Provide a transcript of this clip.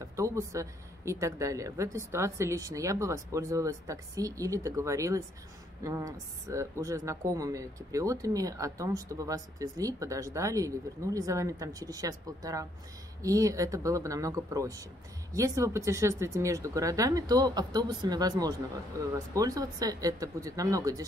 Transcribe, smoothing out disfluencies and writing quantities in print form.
Автобуса и так далее. В этой ситуации лично я бы воспользовалась такси или договорилась с уже знакомыми киприотами о том, чтобы вас отвезли, подождали или вернулись за вами там через час-полтора. И это было бы намного проще. Если вы путешествуете между городами, то автобусами возможно воспользоваться. Это будет намного дешевле.